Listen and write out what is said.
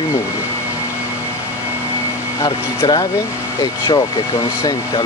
Muri. Architrave è ciò che consente al